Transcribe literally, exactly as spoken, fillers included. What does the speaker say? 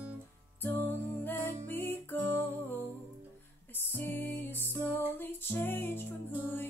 Don't let me go. I see you slowly change from who